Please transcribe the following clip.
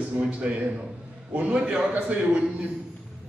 No kyerɛ yɛn no, ɔno deɛ ɔka sɛ yɛ onim.